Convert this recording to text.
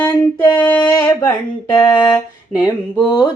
ಬಂಟ ನೆಂಬುದು.